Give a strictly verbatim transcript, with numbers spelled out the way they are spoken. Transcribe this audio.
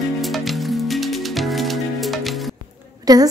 Udah.